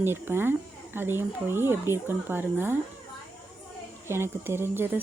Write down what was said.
பண்ணியிருப்பேன். அதையும் போய் எப்படி இருக்குன்னு பாருங்கள். எனக்கு தெரிஞ்சதை.